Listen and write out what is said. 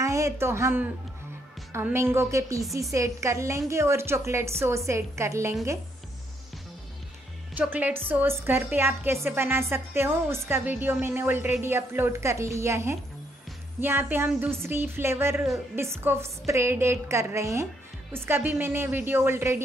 है तो हम मैंगो के पीसीस ऐड कर लेंगे और chocolate sauce add कर लेंगे। चॉकलेट सॉस घर पे आप कैसे बना सकते हो उसका वीडियो मैंने ऑलरेडी अपलोड कर लिया है। यहाँ पे हम दूसरी flavour Biscoff spread add कर रहे हैं, उसका भी मैंने वीडियो ऑलरेडी।